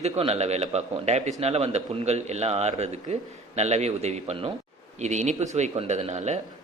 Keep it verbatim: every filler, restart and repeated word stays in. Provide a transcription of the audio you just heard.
இதுக்கும் நல்ல வேலை பார்க்கும். டயபிட்டிஸ்னால வந்த புண்கள் எல்லாம் ஆறுறதுக்கு நல்லாவே உதவி பண்ணும். இது இனிப்பு சுவை கொண்டதுனால.